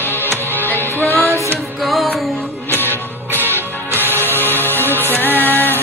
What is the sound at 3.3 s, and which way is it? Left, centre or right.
Music, left.